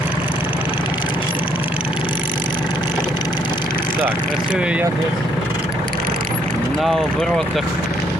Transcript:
Так, працюю якось на оборотах.